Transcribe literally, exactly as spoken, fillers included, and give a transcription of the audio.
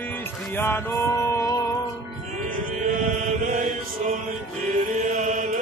Χριστιανών. Κύριε ελέησον, Κύριε.